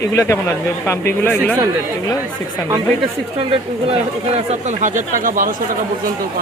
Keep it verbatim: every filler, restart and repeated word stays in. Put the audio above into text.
এগুলো কেমন আসবে পাম্পিগুলো? এগুলো এগুলো সিক্স হান্ড্রেড। এটা সিক্স হান্ড্রেড। ওগুলো এখানে আছে আপনার হাজার টাকা, বারোশো টাকা পর্যন্ত।